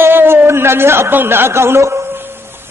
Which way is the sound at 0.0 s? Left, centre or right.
Right.